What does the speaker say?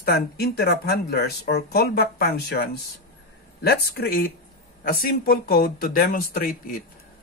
Interrupt handlers or callback functions, let's create a simple code to demonstrate it.